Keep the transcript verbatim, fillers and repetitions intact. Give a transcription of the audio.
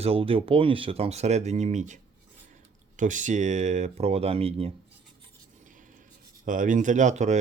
Залудив повністю, там всередині мідь. То всі провода мідні. Е, Вентилятори.